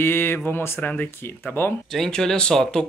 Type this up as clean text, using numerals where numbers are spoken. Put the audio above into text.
E vou mostrando aqui, tá bom? Gente, olha só, tô